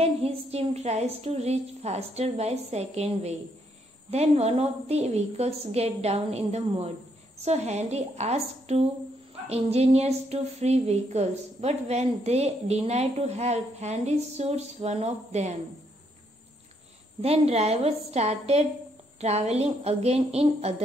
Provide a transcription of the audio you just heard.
And his team tries to reach faster by second way. Then one of the vehicles get down in the mud. So Henry asks two engineers to free vehicles, but when they deny to help, Henry shoots one of them. Then driver started traveling again in other.